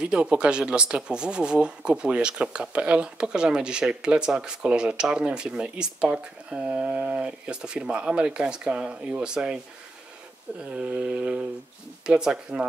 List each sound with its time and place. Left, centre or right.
0.0 s speech: centre
10.6 s speech: centre